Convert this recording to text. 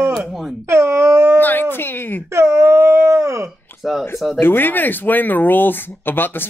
1. 19. So do we even explain the rules about the?